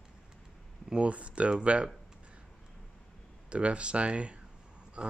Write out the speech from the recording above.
Move the website.